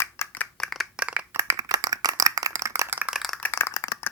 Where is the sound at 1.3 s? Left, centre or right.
Right.